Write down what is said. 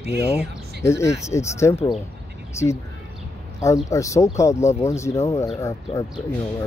You know, it's temporal. See, our so-called loved ones, you know, our